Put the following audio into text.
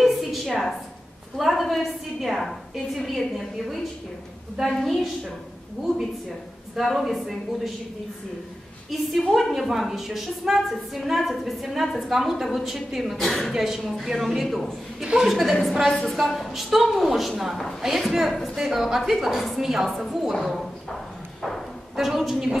Сейчас, вкладывая в себя эти вредные привычки, в дальнейшем губите здоровье своих будущих детей. И сегодня вам еще 16, 17, 18, кому-то вот 14, сидящему в первом ряду. И помнишь, когда ты спросил, сказал, что можно? А я тебе ответила, ты засмеялся, воду. Даже лучше не.